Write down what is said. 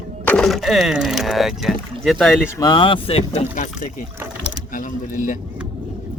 জেতা ইলিশ মাছ একদম কাছ থেকে, আলহামদুলিল্লাহ।